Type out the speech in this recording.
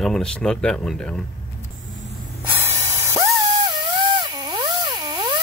I'm going to snug that one down.